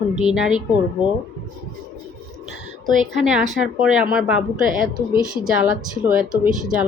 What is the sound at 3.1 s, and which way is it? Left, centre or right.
A woman's voice, centre.